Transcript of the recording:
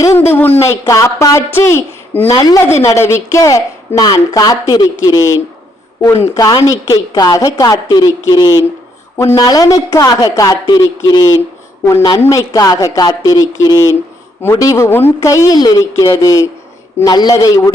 இருந்து உன்னை காப்பாற்றி நல்லது நடவிக்க நான் காத்திருக்கிறேன். உன் காணிக்கைக்காக காத்திருக்கிறேன். உன் நலனுக்காக காத்திருக்கிறேன். உன் நன்மைக்காக காத்திருக்கிறேன். முடிவு உன் கையில் இருக்கிறது. நல்லதை.